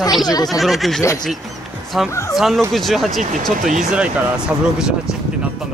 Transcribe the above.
55サブ68 3618ってちょっと言いづらいからサブ68ってなったんだ。